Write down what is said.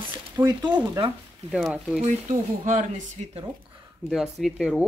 По итогу, да? Да, то есть. По итогу гарний свитерок. Да, свитерок.